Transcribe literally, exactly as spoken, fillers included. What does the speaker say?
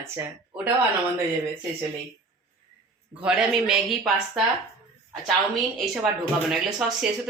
আচ্ছা, ওটাও আনা বন্ধ হয়ে যাবে শেষ হলেই। ঘরে আমি ম্যাগি, পাস্তা আর চাউমিন এইসব আর ঢোকাবো না, এগুলো সব শেষ হতে।